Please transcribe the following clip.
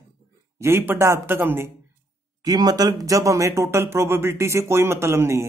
यही पढ़ा अब तक हमने कि मतलब जब हमें टोटल प्रोबेबिलिटी से कोई मतलब नहीं है।